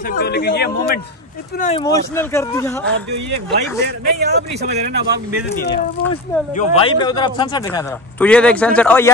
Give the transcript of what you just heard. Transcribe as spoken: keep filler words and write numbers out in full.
सकते हो, लेकिन ये मोमेंट इतना इमोशनल कर दिया। और जो ये वाइब दे, नहीं आप नहीं समझ रहे ना, अब आपकी बेइज्जती है। इमोशनल जो वाइब है उधर आप सनसेट दिखाया जरा। तो ये देख सनसेट। और।